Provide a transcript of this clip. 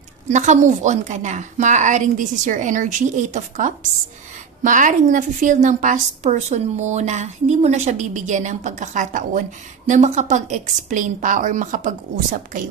Naka-move on ka na. Maaaring this is your energy, Eight of Cups. Maaaring nafe-feel ng past person mo na hindi mo na siya bibigyan ng pagkakataon na makapag-explain pa or makapag-usap kayo.